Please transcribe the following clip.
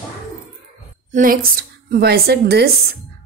Next, bisect this.